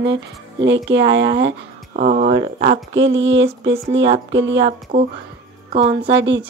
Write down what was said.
लेके आया है और आपके लिए स्पेशली आपके लिए आपको कौन सा डीजे।